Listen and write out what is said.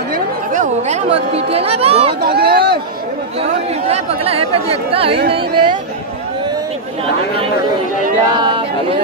अबे हो गया ना, मत पीटिए ना बे। बहुत आगे। ये पीट रहा है पगला है पे देखता है ही नहीं बे। क्या?